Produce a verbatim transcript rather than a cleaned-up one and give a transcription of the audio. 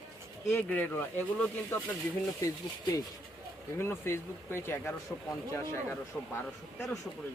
A grade, এগুলো কিন্তু আপনার বিভিন্ন ফেসবুক পেজ বিভিন্ন ফেসবুক পেজ এগারোশো পঞ্চাশ, এগারোশো, বারোশো, তেরোশো করে।